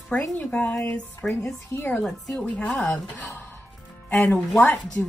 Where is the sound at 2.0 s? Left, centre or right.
Centre.